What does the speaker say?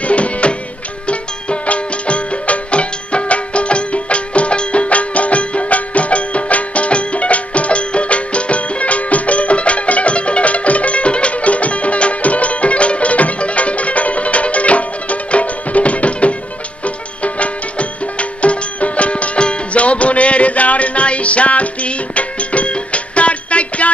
যৌবনের যার নাই সাথী, তার।